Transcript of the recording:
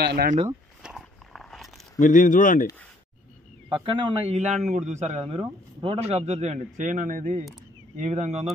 Land. మీరు దీన్ని చూడండి, పక్కనే ఉన్న ఈ ల్యాండ్ని కూడా చూసారు కదా మీరు. టోటల్గా అబ్జర్వ్ చేయండి, చైన్ అనేది ఏ విధంగా ఉందో.